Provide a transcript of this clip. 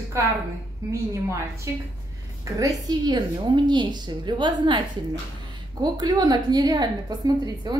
Шикарный мини-мальчик, красивенный, умнейший, любознательный. Кукленок нереальный, посмотрите, он.